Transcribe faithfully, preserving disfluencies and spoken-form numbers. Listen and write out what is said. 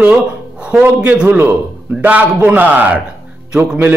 হোক গে ধুলো, ডাকবো না আর। চোখ মেলে।